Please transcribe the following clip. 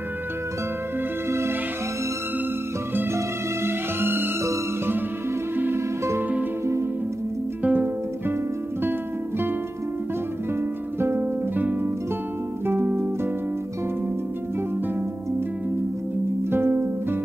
(no speech)